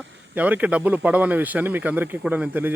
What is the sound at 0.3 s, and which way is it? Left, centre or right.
Speech, right.